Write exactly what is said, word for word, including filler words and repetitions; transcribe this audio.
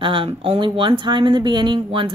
Um, only one time in the beginning, one